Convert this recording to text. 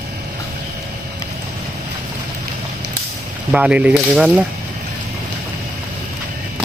বালি লেগে দেবেন না।